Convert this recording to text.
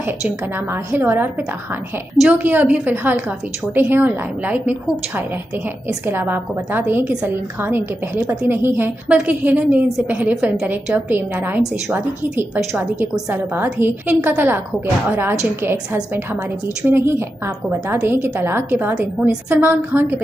है, जिनका नाम आहिल और अर्पिता खान है, जो कि अभी फिलहाल काफी छोटे हैं और लाइमलाइट में खूब छाए रहते हैं। इसके अलावा आपको बता दें कि सलीम खान इनके पहले पति नहीं हैं, बल्कि हेलन ने इनसे पहले फिल्म डायरेक्टर प्रेम नारायण से शादी की थी, पर शादी के कुछ सालों बाद ही इनका तलाक हो गया और आज इनके एक्स हस्बैंड हमारे बीच में नहीं है। आपको बता दें कि तलाक के बाद इन्होंने सलमान खान के